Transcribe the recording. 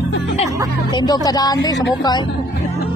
Tindog tadaan di sa mukha.